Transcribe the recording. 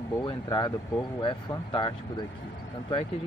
Boa entrada, o povo é fantástico daqui. Tanto é que a gente